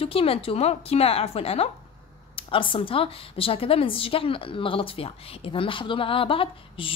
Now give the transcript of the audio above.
كيما نتوما، كيما عفوا أنا رسمتها باش هكذا ما نزيدش كاع نغلط فيها. إذا نحفظوا مع بعض.